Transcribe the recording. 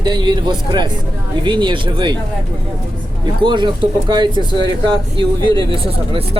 День Він воскрес, і Він є живий. І кожен, хто покається в своїх гріхах і увірить в Ісуса Христа,